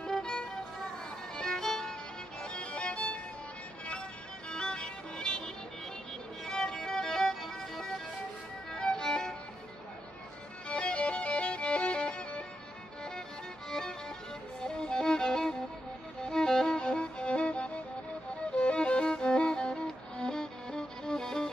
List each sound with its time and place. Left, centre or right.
0.0 s music: centre
1.3 s violin: centre
2.4 s music: left
4.5 s music: left
6.4 s music: centre
10.7 s music: left
13.7 s music: centre